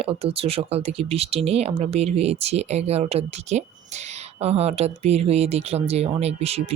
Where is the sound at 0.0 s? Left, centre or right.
Right.